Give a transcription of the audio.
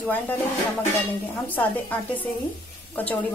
अजवाइन डालेंगे, नमक डालेंगे। हम सादे आटे से ही कचौड़ी।